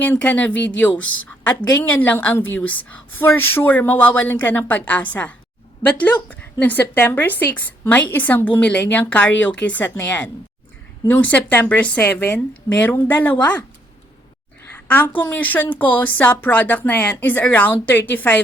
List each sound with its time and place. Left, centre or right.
0.0 s a woman's voice: left
14.8 s a woman's voice: left